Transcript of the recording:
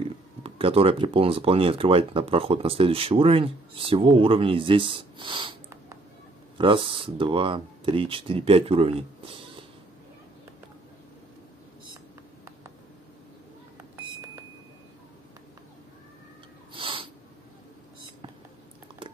Которая при полном заполнении открывает на проход на следующий уровень. Всего уровней здесь раз, два, три, четыре, пять уровней.